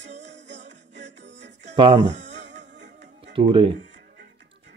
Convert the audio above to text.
Pan, który